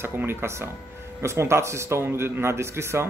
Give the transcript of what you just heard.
Comunicação. Meus contatos estão na descrição.